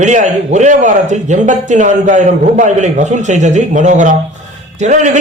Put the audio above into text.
வெளியாகி ஒரே வாரத்தில் 84,000 ரூபாய்களை வசூல் செய்தது மனோகரா. திரையுலகில்.